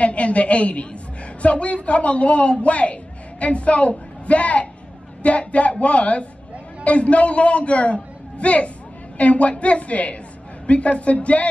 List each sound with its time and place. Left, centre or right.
0.0 s a man's voice: left